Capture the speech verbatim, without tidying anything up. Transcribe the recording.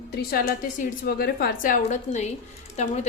त्रिशाला ते सीड्स वगैरे फारसे आवडत नाही, त्यामुळे.